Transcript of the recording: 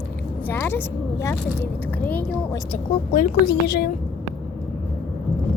Зараз я тобі відкрию ось таку кульку з їжею.